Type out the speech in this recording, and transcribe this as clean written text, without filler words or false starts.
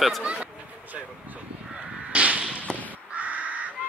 Vet.